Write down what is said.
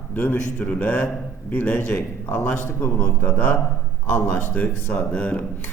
Dönüştürülebilecek. Anlaştık mı bu noktada? Anlaştık sanırım.